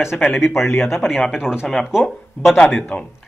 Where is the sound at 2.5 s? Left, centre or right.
Centre.